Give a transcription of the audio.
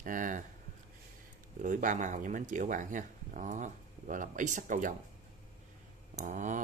Lưỡi ba màu nha mấy anh chị các bạn ha. Đó, gọi là bảy sắc cầu vồng. Đó.